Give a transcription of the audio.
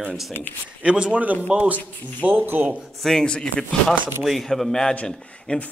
Aaron's thing. It was one of the most vocal things that you could possibly have imagined. In